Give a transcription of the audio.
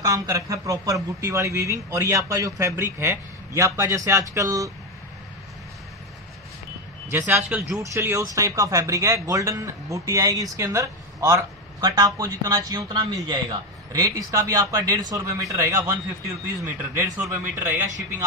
काम कर रखा है, प्रॉपर बूटी वाली वीविंग। और ये आपका जो फैब्रिक है ये आपका जैसे आजकल जूट चली है उस टाइप का फैब्रिक है। गोल्डन बूटी आएगी इसके अंदर और कट आपको जितना चाहिए उतना मिल जाएगा। रेट इसका भी आपका 150 रुपए मीटर रहेगा, 150 रुपीज मीटर, 150 रुपए मीटर रहेगा। शिपिंग।